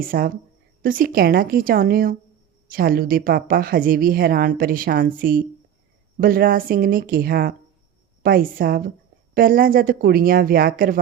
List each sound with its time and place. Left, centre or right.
0.0 s a woman's voice: right